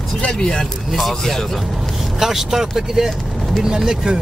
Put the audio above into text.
Güzel bir yerdir, nezih bir yerdir. Karşı taraftaki de bilmem ne köy.